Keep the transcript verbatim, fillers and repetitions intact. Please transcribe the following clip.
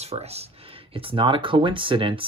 It's not a coincidence.